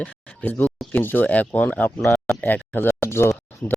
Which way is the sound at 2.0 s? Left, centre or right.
Centre.